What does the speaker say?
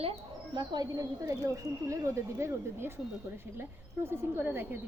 মা কয়দিনের ভিতরে এগুলো রসুন তুলে রোদে দিবে, রোদে দিয়ে সুন্দর করে সেগুলো প্রসেসিং করে রেখে দিবে।